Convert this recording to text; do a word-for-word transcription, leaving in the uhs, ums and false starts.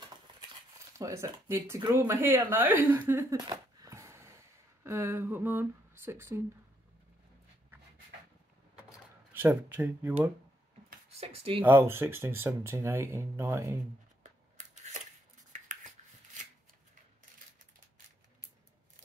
What is it? Need to grow my hair now. uh, what am I on? sixteen. seventeen, you want? sixteen. Oh, sixteen, seventeen, eighteen, nineteen.